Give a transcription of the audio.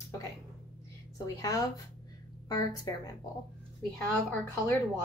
Okay, so we have our experiment bowl. We have our colored water.